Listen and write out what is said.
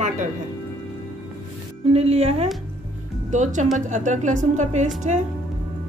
टमाटर है। हमने लिया है 2 चम्मच अदरक लहसुन का पेस्ट है।